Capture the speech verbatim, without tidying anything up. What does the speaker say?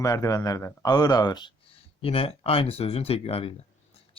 Merdivenlerden. Ağır ağır. Yine aynı sözün tekrarıyla.